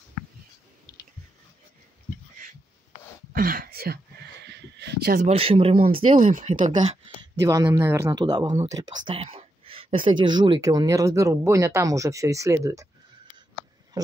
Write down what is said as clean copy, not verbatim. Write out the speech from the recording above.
Все. Сейчас большим ремонт сделаем, и тогда диван им, наверное, туда вовнутрь поставим. Если эти жулики он не разберут, Боня там уже все исследует.